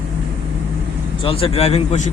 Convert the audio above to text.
চলছে ড্রাইভিং।